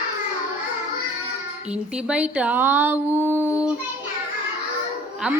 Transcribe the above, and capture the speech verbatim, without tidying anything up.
ఇంటి బయట ఆవు. అమ్మ.